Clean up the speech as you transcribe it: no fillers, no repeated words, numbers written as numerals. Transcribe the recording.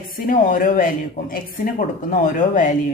എക്സിന് ഓരോ വാല്യൂക്കും, എക്സിന് കൊടുക്കുന്ന ഓരോ വാല്യൂ.